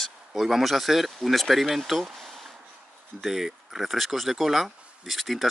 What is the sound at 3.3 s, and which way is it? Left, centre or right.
Speech, centre.